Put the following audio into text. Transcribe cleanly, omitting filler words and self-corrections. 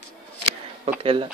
Okay.